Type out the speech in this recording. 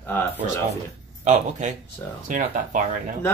Philadelphia. Oh, okay. So you're not that far right now.